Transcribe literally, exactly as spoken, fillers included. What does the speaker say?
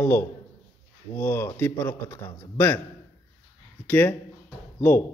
Low. Vo, teparoqqa tiqamiz. Bir, ikki, low.